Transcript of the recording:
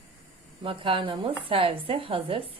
Makarnamız servise hazır.